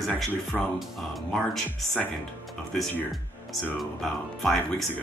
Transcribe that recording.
Is actually from March 2nd of this year, so about 5 weeks ago.